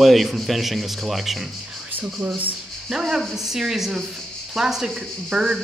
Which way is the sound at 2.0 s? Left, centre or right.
Right.